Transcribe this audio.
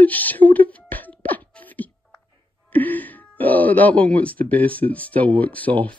Shield of Payback. Oh, that one looks the best. It still looks off.